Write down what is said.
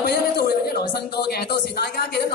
拜一咧都會有一來新歌嘅，到時大家記得。